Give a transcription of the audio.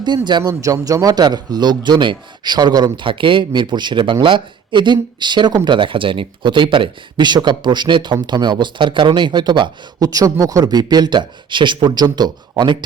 দিন যেমন জমজমাট আর লোকজনে সরগরম থাকে মিরপুর শেরেবাংলা, এদিন সেরকমটা দেখা যায়নি। হতেই পারে বিশ্বকাপ প্রশ্নে থমথমে অবস্থার কারণেই হয়তোবা উৎসবমুখর বিপিএলটা শেষ পর্যন্ত অনেকটা।